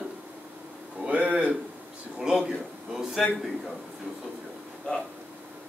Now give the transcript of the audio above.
קורא פסיכולוגיה ועוסק בעיקר בפילוסופיה.